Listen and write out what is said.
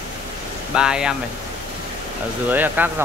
Ba em này. Ở dưới là các dòng.